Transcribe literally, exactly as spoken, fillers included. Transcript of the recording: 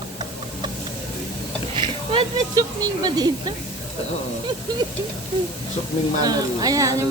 Ba't may sukming ba dito? Oo. Sukming Mannery. Ah, ayan, yung.